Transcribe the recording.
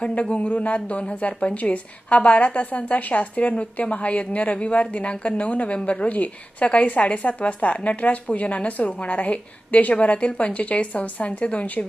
अखंड घुंगरूनाद 2025 हा 12 तासांचा शास्त्रीय नृत्य महायज्ञ रविवार दिनांक 9 नोव्हेंबर रोजी सकाळी 7:30 वाजता नटराज पूजनानं सुरू होणार आहे. देशभरातील 45 संस्थांचे 200.